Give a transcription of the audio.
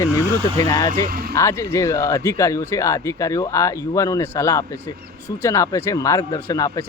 નિવૃત્ત થઈને આવ્યા છે. આ જ જે અધિકારીઓ છે, આ અધિકારીઓ આ યુવાનોને સલાહ આપે છે, સૂચન આપે છે, માર્ગદર્શન આપે છે.